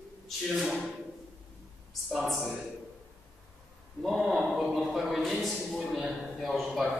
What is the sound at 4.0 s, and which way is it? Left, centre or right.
A man's voice, centre.